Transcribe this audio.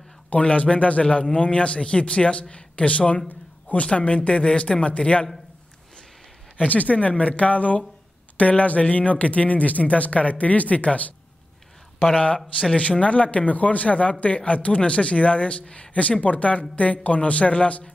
con las vendas de las momias egipcias, que son justamente de este material. Existen en el mercado telas de lino que tienen distintas características. Para seleccionar la que mejor se adapte a tus necesidades, es importante conocerlas.